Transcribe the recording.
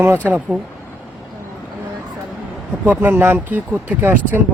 কেমন আছেন আপু? আপু আপনার নাম কি, কোত্থেকে আসছেন?